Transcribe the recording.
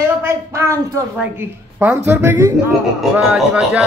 500 रुपए की। 500 रुपए की? वाह जी वाह।